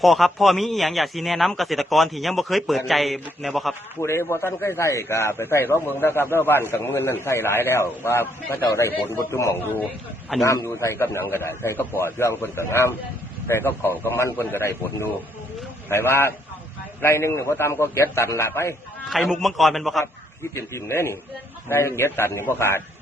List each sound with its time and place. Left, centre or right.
0.0 s a man's voice: centre
4.0 s a man's voice: left
9.6 s a man's voice: left
10.3 s a man's voice: centre
10.7 s a man's voice: left
19.0 s a man's voice: centre
20.4 s a man's voice: left